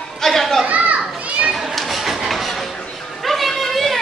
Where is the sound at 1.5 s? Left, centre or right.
Centre.